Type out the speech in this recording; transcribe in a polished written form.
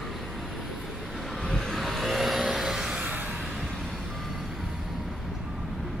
(no speech)